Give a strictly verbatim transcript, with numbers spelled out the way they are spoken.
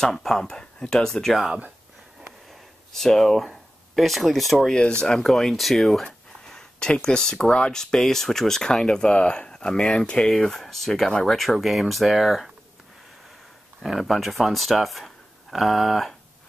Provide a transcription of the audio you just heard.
Sump pump. It does the job. So basically the story is I'm going to take this garage space, which was kind of a, a man cave. So I got my retro games there and a bunch of fun stuff. Uh,